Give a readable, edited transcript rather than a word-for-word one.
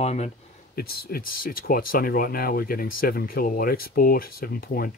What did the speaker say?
Moment, it's quite sunny right now. We're getting 7 kilowatt export, 7.